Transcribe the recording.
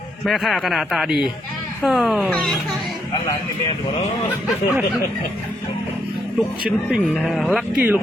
แม่ค้าก็หน้าตาดีอ้อ อันหลังนี่แม่ตัวเนาะ ลูกชิ้นปิ้งนะฮะลักกี้ลูก